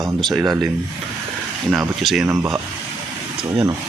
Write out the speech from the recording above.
Doon sa ilalim. Inaabot kasi yan ng baha. So ayan oh.